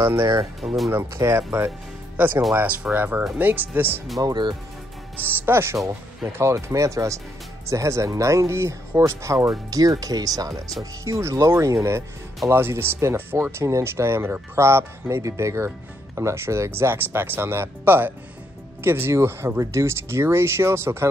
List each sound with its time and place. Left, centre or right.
0.6 s speech: right
4.2 s speech: right
5.2 s speech: right
10.8 s speech: right
12.4 s speech: right